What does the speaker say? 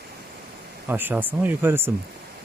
Aşağısı mı yukarısı mı?